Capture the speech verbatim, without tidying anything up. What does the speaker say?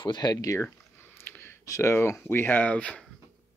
With headgear. So we have